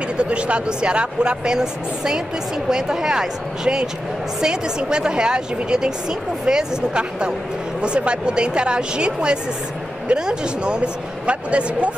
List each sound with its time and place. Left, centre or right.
0.2 s a woman's voice: right